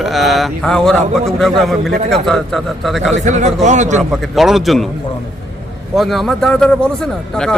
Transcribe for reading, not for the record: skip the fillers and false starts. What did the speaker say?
হ্যাঁ, ওর আব্বাকে উঠে উঠে আমার মিলে থেকে তাদের কালেকশন করে ওর আব্বাকে পড়ানোর জন্য। আমার দ্বারা দ্বারা বলেছে না টাকা।